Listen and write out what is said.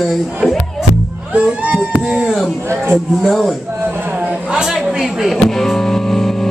Vote for Pam and Nellie. I like BB.